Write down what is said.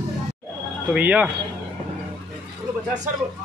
तो भैया।